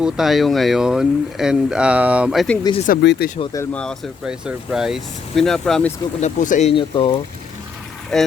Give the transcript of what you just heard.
Po tayo ngayon and I think this is a British hotel, mga ka-surprise surprise. Pina-promise ko na po sa inyo to. And